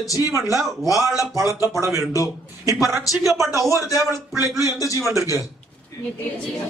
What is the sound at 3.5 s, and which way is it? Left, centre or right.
Speech, right.